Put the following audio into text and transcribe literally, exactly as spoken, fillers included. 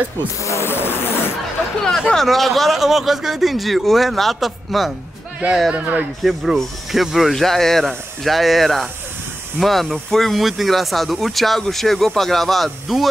Expulso. Mano, agora uma coisa que eu não entendi. O Renato... Mano, já era, moleque. Quebrou, quebrou, já era, já era. Mano, foi muito engraçado. O Thiago chegou pra gravar duas.